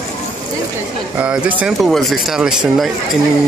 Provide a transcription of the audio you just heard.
This temple was established in